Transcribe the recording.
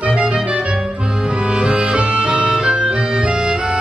(no speech)